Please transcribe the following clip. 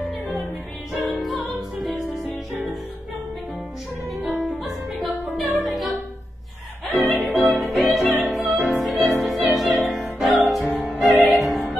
Anyone with vision comes to this decision. Don't make up, you shouldn't make up, you mustn't make up, or never make up. Anyone with vision comes to this decision. Don't make